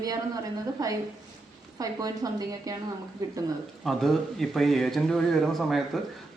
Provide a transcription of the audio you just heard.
എന്ന് പറയുന്നത് 5 point something ഒക്കെയാണ് നമുക്ക് കിട്ടുന്നത്. അത് ഇപ്പോൾ ഈ ഏജൻറ്റ് വഴി വരുന്ന സമയത്ത്.